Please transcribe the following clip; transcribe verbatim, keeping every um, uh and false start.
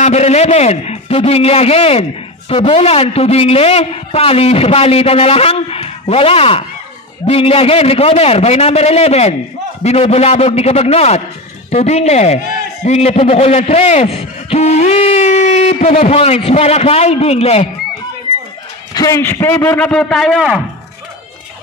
Number eleven. To Dingle again. To Bulan, to Dingle. Palis, palitan na lang. Wala. Dingle again, recover by number eleven. Binubulabog ni Cabagnot. To Dingle. Dingle pumukol ng tres. Three for the points para kay Dingle. Change favor na po tayo.